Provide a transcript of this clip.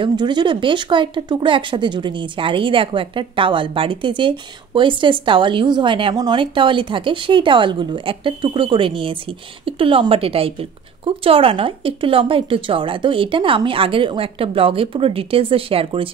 এরকম জুড়ে জুড়ে বেশ কয়েকটা টুকরো একসাথে জুড়ে নিয়েছি। আর এই দেখো একটা টাওয়াল, বাড়িতে যে wastage towel use হয় না এমন অনেক টাওয়ালই থাকে, সেই টাওয়ালগুলো একটা টুকরো করে নিয়েছি, একটু লম্বাটে টাইপের, খুব চওড়া নয়, একটু লম্বা একটু চওড়া। তো এটা না আমি আগের একটা ব্লগে পুরো ডিটেলসে শেয়ার করেছি।